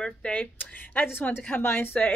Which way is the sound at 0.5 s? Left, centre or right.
Left.